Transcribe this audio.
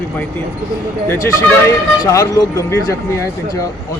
माहिती आहे. त्याच्याशिवाय चार लोक गंभीर जखमी आहेत, त्यांच्या.